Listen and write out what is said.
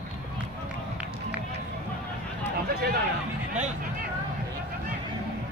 藍色車站。